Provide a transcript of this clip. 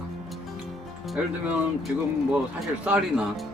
예를 들면 지금 뭐 사실 쌀이나.